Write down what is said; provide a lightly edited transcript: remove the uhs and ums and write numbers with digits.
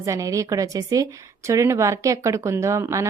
అనేది ఇక్కడ వచ్చేసి చూడండి వర్క్ ఎక్కడికుందో మనం.